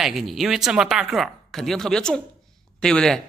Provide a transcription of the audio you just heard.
给你，因为这么大个儿肯定特别重，对不对？